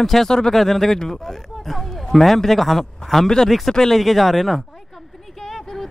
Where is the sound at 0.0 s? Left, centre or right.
Centre.